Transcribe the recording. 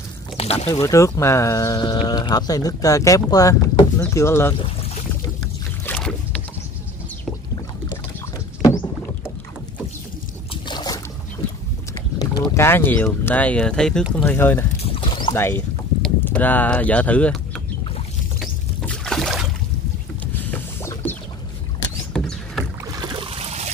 Mình đặt cái bữa trước mà hổm này nước kém quá, nước chưa có lên. Mua cá nhiều, nay thấy nước cũng hơi hơi nè, đầy ra dở thử.